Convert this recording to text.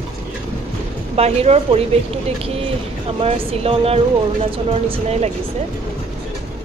বাহিৰৰ পৰিৱেশটো দেখি আমাৰ শ্বিলং আৰু অৰুণাচলৰ নিচিনাই লাগিছে।